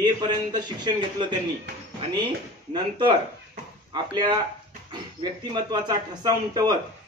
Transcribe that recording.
पर्यंत शिक्षण घेतलं त्यांनी आणि नंतर आपल्या व्यक्तिमत्वाचा ठसा उमटवत.